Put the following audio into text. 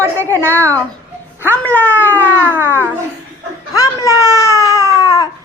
দেখে নাও, হামলা হামলা।